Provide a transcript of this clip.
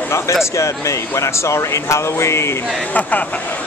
That bit scared me when I saw it in Halloween.